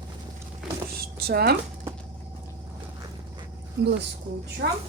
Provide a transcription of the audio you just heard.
Ще блискуча.